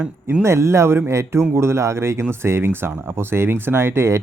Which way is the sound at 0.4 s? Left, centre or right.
Right.